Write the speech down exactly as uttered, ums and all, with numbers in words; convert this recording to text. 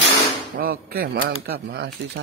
Oke, mantap, masih.